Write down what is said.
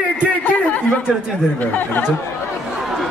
이 박자로 뛰면 되는 거예요. 알겠죠?